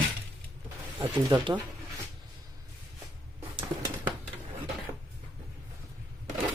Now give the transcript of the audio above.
I think that.